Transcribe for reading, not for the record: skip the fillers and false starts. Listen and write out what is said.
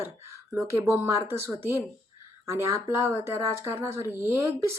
लोके बोंब मारतच होतीन आणि आपला त्या राजकारणासवर एक बी.